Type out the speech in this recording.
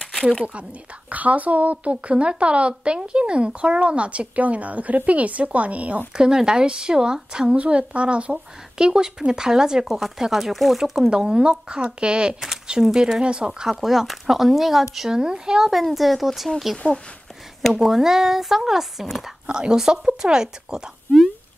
들고 갑니다. 가서 또 그날따라 땡기는 컬러나 직경이나 그래픽이 있을 거 아니에요. 그날 날씨와 장소에 따라서 끼고 싶은 게 달라질 것 같아가지고 조금 넉넉하게 준비를 해서 가고요. 그리고 언니가 준 헤어밴드도 챙기고 요거는 선글라스입니다. 아, 이거 서포트라이트 거다.